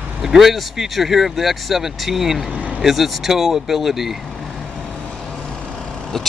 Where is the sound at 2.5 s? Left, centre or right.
Right.